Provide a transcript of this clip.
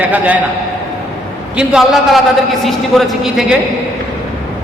দেখা যায় না, কিন্তু আল্লাহ তাআলা তাদেরকে সৃষ্টি করেছে কি থেকে?